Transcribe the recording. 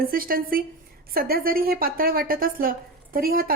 Consistency सध्या जरी हे पातळ वाटत असलं तरी हा.